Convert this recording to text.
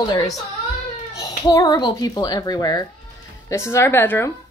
There's horrible people everywhere. This is our bedroom.